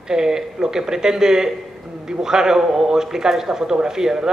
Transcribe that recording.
Lo que pretende dibujar o explicar esta fotografía, ¿verdad?